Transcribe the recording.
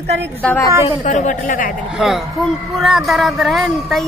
दवा दे करवट लगा देलकै। खूब पूरा दर्द रहे न।